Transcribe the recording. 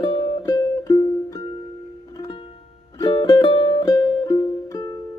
(no speech)